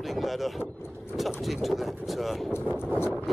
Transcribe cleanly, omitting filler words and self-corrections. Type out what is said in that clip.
Ladder tucked into that.